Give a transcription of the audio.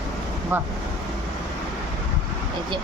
বাহ, এই যে।